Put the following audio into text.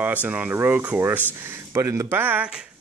and on the road course. But in the back,